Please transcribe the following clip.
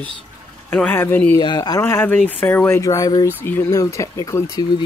I don't have any fairway drivers, even though technically two of